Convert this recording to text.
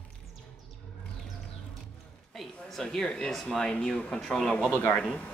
Hey, so here is my new controller Wobblegarden.